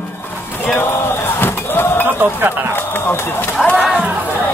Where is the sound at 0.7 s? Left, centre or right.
Left.